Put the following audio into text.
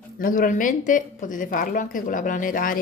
Naturalmente potete farlo anche con la planetaria.